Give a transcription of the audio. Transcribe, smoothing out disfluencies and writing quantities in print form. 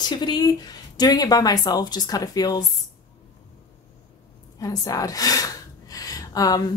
Activity. Doing it by myself just kind of feels kind of sad.